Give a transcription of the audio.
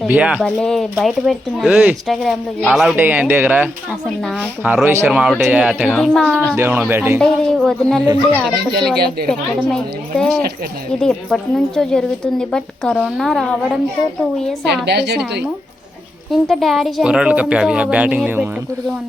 భయ్యా. భలే బయట పెడుతున్నారు ఏయ్, ఇన్స్టాగ్రామ్ లో. ఆల్ అవుట్ అయ్యా దగ్గర. అసలు నాకు हाँ, रोहित शर्मा आउट है आते ఇది మా देखनो बैटिंग। అంటే ఇది వదినలుండి ఆడపడుచు వాళ్ళకి పెట్టడం అయితే ఇది ఎప్పటి నుంచో జరుగుతుంది. బట్ కరోనా రావడంతో 2 ఇయర్స్ ఆపేసాము. ఇంకా డాడీ కుర్రాళ్ళు కప్పి అవి batting ఏమో. పెట్టకూడదు.